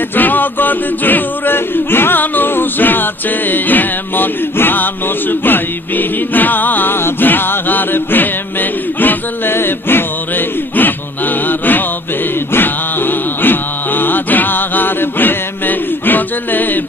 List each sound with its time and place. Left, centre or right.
0.1 s a capella: left
5.4 s music: left
11.4 s mantra: left
12.5 s a sound: left